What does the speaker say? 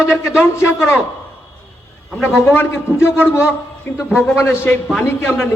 ওদেরকে ধ্বংস করো। আমরা ভগবানকে পুজো করব, কিন্তু ভগবানের সেই বাণীকে আমরা।